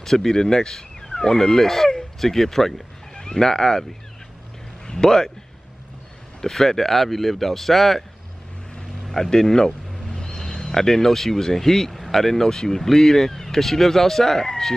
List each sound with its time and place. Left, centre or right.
0.0 s speech: centre
4.8 s speech: centre
6.4 s speech: centre
9.0 s speech: centre